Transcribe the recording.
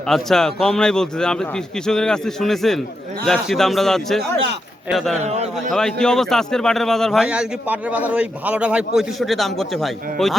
আচ্ছা, কম নাই বলতেছে। আপনি কৃষকের কাছ থেকে শুনেছেন যে আজকে দামটা যাচ্ছে? ভাই, কি অবস্থা আজকের পাটের বাজার ভাই? আজকে পাটের বাজার ওই ভালোটা ভাই 3500 টাকা দাম করছে ভাই।